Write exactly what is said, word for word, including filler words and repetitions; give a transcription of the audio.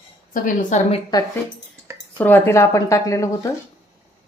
चवीनुसार मीठ टाकते. सुरुवातीला आपण टाकलेलं होतं.